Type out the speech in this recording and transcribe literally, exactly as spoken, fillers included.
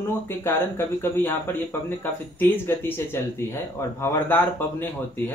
के कारण कभी कभी यहाँ पर ये पवनें काफी तेज गति से चलती है और भंवरदार पवनें होती है।